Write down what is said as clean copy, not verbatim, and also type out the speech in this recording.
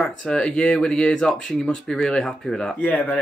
A year with a year's option, you must be really happy with that. Yeah, very.